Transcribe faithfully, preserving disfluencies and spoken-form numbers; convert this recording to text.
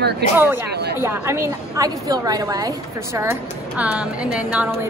Or could you just Oh yeah, feel it? yeah. I mean, I could feel it right away for sure. Um, and then not only